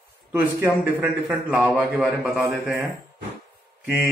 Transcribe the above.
तो इसके हम different different larva के बारे में बता देते हैं कि।